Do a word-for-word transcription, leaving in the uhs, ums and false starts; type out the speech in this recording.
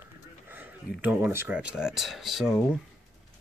You don't want to scratch that. So.